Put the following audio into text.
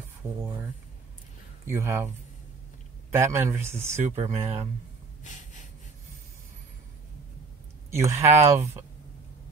4. You have Batman versus Superman. You have